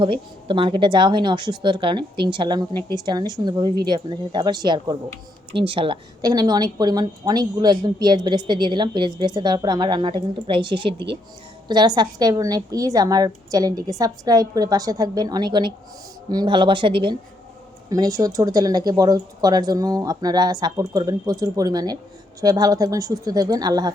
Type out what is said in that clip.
হবে। তো মার্কেটে যাওয়া হয়নি অসুস্থতার কারণে। তো ইনশাল্লাহ নতুন একটা স্টাইল সুন্দরভাবে ভিডিও আপনাদের সাথে আবার শেয়ার করবো ইনশাল্লাহ। তো এখানে আমি অনেক পরিমাণ অনেকগুলো একদম পেঁয়াজ বেরেস্তে দিয়ে দিলাম। পেঁয়াজ বেরেস্তে দেওয়ার পর আমার রান্নাটা কিন্তু প্রায় শেষের দিকে। তো যারা সাবস্ক্রাইব নেই প্লিজ আমার চ্যানেলটিকে সাবস্ক্রাইব করে পাশে থাকবেন, অনেক অনেক ভালোবাসা দিবেন। মানে ছোটো চ্যানেলটাকে বড় করার জন্য আপনারা সাপোর্ট করবেন প্রচুর পরিমাণের। সবাই ভালো থাকবেন, সুস্থ থাকবেন। আল্লাহ।